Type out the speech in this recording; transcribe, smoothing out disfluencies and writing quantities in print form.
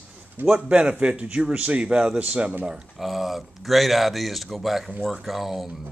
What benefit did you receive out of this seminar? Great ideas to go back and work on.